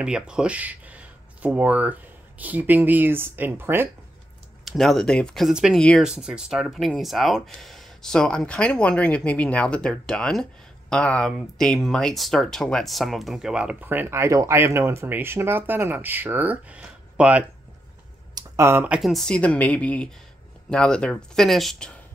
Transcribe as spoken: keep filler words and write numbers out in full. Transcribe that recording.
Be a push for keeping these in print now that they've, because it's been years since they've started putting these out. So I'm kind of wondering if maybe now that they're done, um, they might start to let some of them go out of print. I don't, I have no information about that. I'm not sure, but um, I can see them maybe now that they're finished.